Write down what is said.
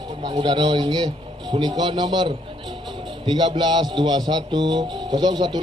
Mangudara inggih punika nomor 13 21 01.